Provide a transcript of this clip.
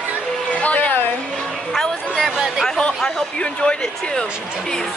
Oh yeah. I wasn't there, but they I hope you enjoyed it too. Peace.